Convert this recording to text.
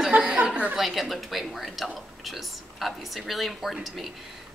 And her blanket looked way more adult, which was obviously really important to me.